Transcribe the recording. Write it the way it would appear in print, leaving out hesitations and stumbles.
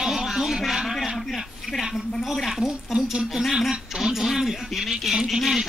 ตะมุงมันไปดักมันไปดักมันไปดักมันไปดักมันอ้อมไปดักตะมุงตะมุงชนหน้ามันนะชนหน้ามันอยู่ ไม่เก่ง